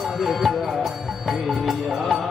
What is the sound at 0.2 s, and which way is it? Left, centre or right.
Music, centre.